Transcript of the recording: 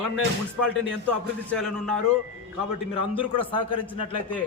పలమనేరు మున్సిపాలిటీని ఎంతో అభివృద్ధి చేయాలని ఉన్నారు. కాబట్టి మీరు అందరూ కూడా సహకరించినట్లయితే.